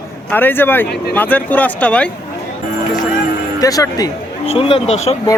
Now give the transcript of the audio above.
আর এই যে ভাই মাঝের কুরাসটা ভাই 63। শুনলেন দর্শক, বড়।